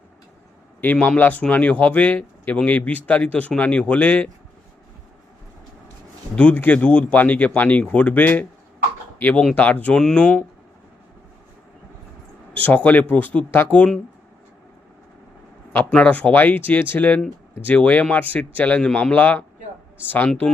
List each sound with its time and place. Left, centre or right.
0.8 s speech: left
6.3 s speech: centre
12.5 s speech: centre
15.9 s speech: centre